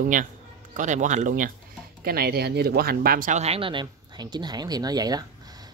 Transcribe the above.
Luôn nha, có thêm bảo hành luôn nha. Cái này thì hình như được bảo hành 36 tháng đó anh em, hàng chính hãng thì nó vậy đó.